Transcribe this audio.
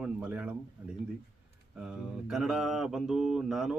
And Malayalam and Hindi. Kannada ಬಂದು ನಾನು.